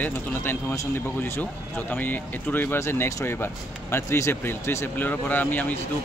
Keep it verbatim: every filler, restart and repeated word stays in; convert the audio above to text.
নতুন এটা ইনফৰ্মেশ্যন দিব খুজিছোঁ, য'ত আমি এইটো ৰবিবাৰ যে নেক্সট ৰবিবাৰ, মানে ত্ৰিছ এপ্ৰিল, ত্ৰিছ এপ্ৰিলৰ পৰা আমি আমি যিটো।